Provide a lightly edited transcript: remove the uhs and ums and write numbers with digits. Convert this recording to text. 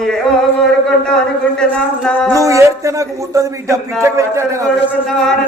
ఏమో కోరుకుంటావు అనుకుంటే నాన్న. నువ్వు ఏడితే నాకు ముట్టదు బిడ్డ, పిచ్చకు పెట్టాడు. కోరుకున్నవాడు.